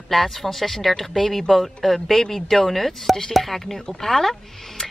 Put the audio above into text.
Plaats van 36 baby donuts. Dus die ga ik nu ophalen.